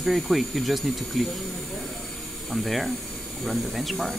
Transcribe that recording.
Very quick, you just need to click on there, run the benchmark.